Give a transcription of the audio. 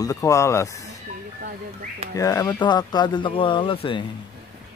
The koalas. Okay, you cuddle the koala. Yeah, I want to cuddle the koalas eh.